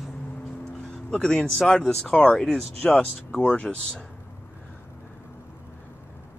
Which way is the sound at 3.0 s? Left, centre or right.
Left.